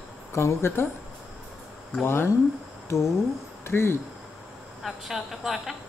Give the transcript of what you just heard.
Kangu keta? 1, 2, 3. अच्छा, तो कहता।